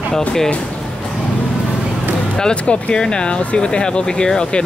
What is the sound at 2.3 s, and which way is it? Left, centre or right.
Speech, left.